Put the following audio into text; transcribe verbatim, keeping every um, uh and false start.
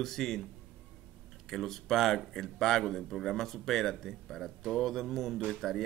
Deducir que los pag- el pago del programa Supérate para todo el mundo estaría.